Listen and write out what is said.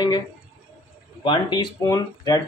1 teaspoon red.